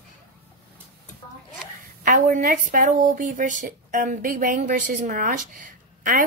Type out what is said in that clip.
Our next battle will be versus Big Bang versus Mirage. I